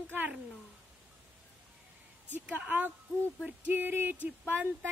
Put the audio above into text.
Karno. Jika aku berdiri di pantai.